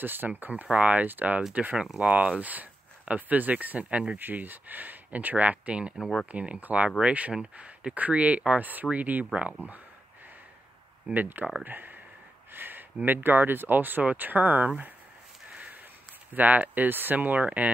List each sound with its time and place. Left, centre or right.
0.0 s speech: right
4.2 s speech: right
11.1 s speech: right
15.5 s a sound: right
16.3 s speech: right